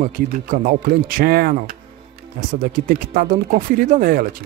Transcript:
Aqui do canal Clean Channel. Essa daqui tem que estar dando conferida nela, tio.